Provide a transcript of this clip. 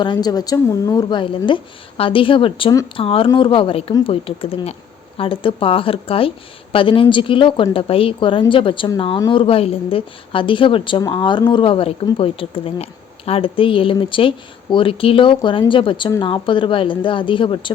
குறைஞ்சபட்சம் 300 ரூபாயிலேருந்து அதிகபட்சம் 600 ரூபா வரைக்கும் போயிட்டுருக்குதுங்க. அடுத்து பாகற்காய் 15 கிலோ கொண்ட பை குறைஞ்சபட்சம் 400 ரூபாயிலேருந்து அதிகபட்சம் 600 ரூபா வரைக்கும் போயிட்டுருக்குதுங்க. அடுத்து எலுமிச்சை 1 கிலோ குறைஞ்சபட்சம் 40 ரூபாயிலேருந்து அதிகபட்சம்.